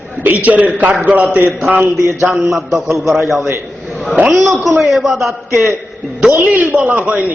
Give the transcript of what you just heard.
বিচারের কাঠগড়াতে দান দিয়ে জান্নাত দখল করা যাবে। অন্য কোন এবাদাতকে দলিল বলা হয়নি।